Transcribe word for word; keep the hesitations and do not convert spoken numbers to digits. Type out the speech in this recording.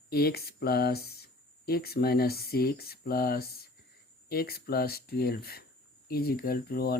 X plus X minus six plus X plus twelve is equal to one.